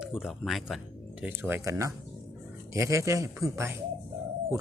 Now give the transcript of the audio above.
ดูดอกไม้ก่อน สวยๆก่อนเนาะ เดี๋ยวเดี๋ยวเดี๋ยวเพิ่งไป